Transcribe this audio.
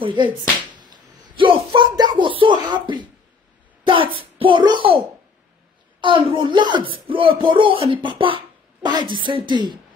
For your head. Your father was so happy that Poro and Roland, Poro and the papa, by the same day.